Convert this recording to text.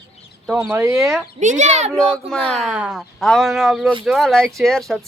તો મળીએ બીજા બ્લોગમાં. આવા નવા બ્લોગ જોવા like, share, subscribe.